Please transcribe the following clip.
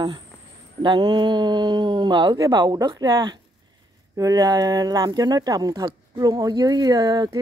Đặng mở cái bầu đất ra rồi là làm cho nó trồng thật luôn ở dưới. Cái.